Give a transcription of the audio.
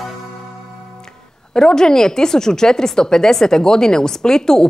Rođen je 1450. godine u Splitu u